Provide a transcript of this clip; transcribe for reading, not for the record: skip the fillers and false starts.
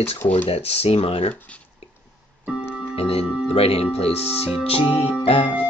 Its chord, that's C minor, and then the right hand plays C, G, F.